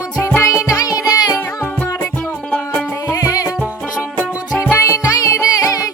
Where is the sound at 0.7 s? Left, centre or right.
Left.